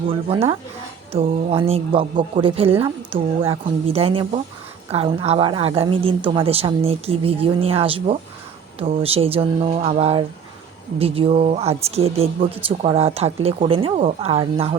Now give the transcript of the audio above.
বলবো না। তো অনেক বক বক করে ফেললাম, তো এখন বিদায় নেব, কারণ আবার আগামী দিন তোমাদের সামনে কি ভিডিও নিয়ে আসব, তো সেই জন্য আবার ভিডিও আজকে দেখব, কিছু করা থাকলে করে নেব, আর না।